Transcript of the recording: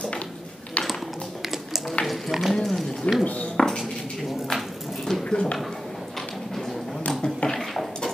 Coming in on the deuce. She couldn't. Get her one.